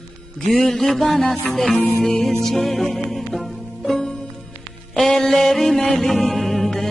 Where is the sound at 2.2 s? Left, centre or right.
Centre.